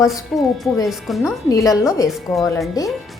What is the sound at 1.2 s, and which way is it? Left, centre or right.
Speech, centre.